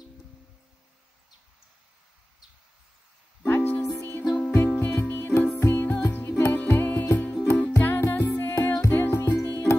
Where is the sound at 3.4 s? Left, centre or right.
Left.